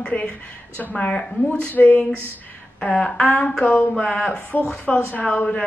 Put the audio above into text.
Kreeg zeg maar mood swings, aankomen, vocht vasthouden.